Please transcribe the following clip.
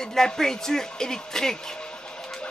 C'est de la peinture électrique.